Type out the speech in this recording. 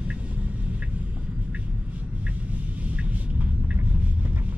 (no speech)